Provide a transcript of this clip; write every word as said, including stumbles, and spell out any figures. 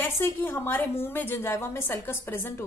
जैसे कि हमारे मुंह में जिंजाइवा में सल्कस प्रेजेंट।